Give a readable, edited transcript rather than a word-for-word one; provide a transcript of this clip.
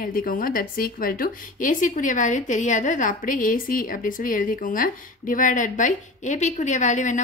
எழுதிக்கோங்க. That's equal to ஏசிக்குரிய value தெரியாது, அது அப்படியே ஏசி அப்படி சொல்லி எழுதிக்கோங்க. டிவைடட் பை ஏபிக்குரிய வேல்யூ என்ன?